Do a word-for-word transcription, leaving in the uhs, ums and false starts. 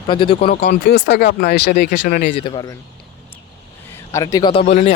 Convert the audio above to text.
আপনার যদি কোনো কনফিউজ থাকে, আপনার এসে দেখে শুনে নিয়ে যেতে পারবেন। আরেকটি কথা বলে নিই।